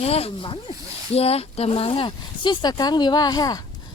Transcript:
Ja. Ja, der er mange. Sidste gang vi var her.